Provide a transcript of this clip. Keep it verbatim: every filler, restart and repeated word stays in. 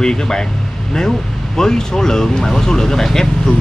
Các bạn, nếu với số lượng mà có số lượng các bạn ép thường.